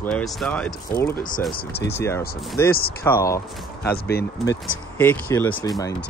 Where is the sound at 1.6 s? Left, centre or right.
Left.